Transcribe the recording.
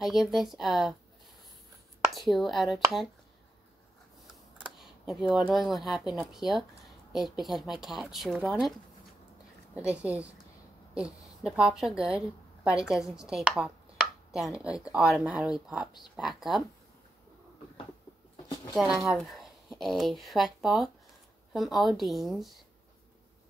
I give this a 2 out of 10. If you're wondering what happened up here, it's because my cat chewed on it. But the pops are good, but it doesn't stay popped down. It like automatically pops back up. Then I have a Shrek ball from Aldean's.